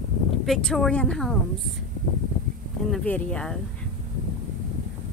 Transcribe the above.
Victorian homes in the video.